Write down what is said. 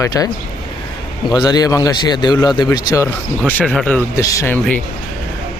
6টায় গজারিয়া, বাঙ্গাসিয়া, দেউলা, দেবীরচর, ঘোষের হাটের উদ্দেশ্যে এমভি।